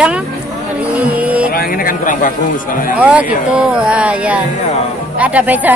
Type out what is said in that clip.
Dari Kalau yang ini kan kurang bagus kalau yang Oh ini, gitu, ah, ya. Iya. Ada beda.